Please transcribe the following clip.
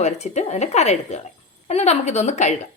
ഉരച്ചിട്ട് അതിന്റെ കറ എടുത്ത് കളയാം. എന്നിട്ട് നമുക്കിതൊന്ന് കഴുകാം.